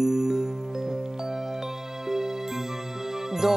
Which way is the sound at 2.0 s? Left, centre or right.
Centre.